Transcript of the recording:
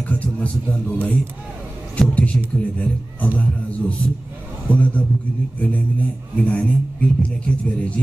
Katılmasından dolayı çok teşekkür ederim. Allah razı olsun. Ona da bugünün önemine binaen bir plaket vereceğim.